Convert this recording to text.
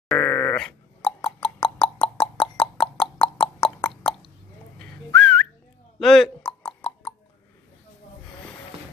Lek.